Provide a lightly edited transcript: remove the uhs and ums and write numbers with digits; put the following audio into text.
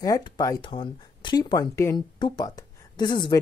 Add Python 3.10 to path. This is very